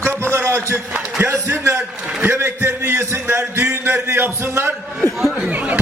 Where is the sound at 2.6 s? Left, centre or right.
Right.